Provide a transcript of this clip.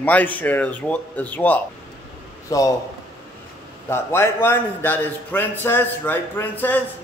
My share as well. So that white one, that is Princess, right, Princess?